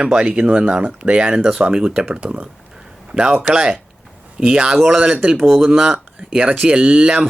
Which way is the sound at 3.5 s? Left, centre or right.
Centre.